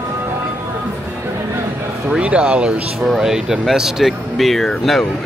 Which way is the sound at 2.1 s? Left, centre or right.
Centre.